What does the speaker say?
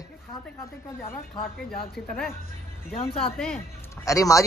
खाते खाते क्यों जा रहा, खा के जा अच्छी तरह, जर्म्स आते हैं। अरे माँ जी।